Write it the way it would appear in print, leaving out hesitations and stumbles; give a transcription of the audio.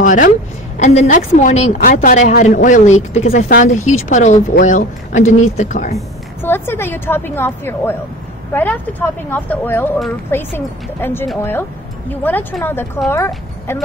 Bottom. And the next morning I thought I had an oil leak because I found a huge puddle of oil underneath the car. So let's say that you're topping off your oil. Right after topping off the oil or replacing the engine oil, you want to turn on the car and